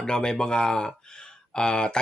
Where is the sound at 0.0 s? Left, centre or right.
Centre.